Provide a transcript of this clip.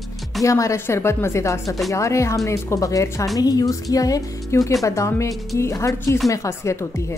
ये हमारा शरबत मज़ेदार सा तैयार है। हमने इसको बग़ैर छाने ही यूज़ किया है क्योंकि बादाम में की हर चीज़ में खासियत होती है।